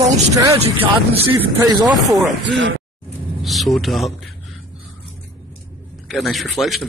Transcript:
Old strategy card and see if it pays off for us. So dark. Get a nice reflection of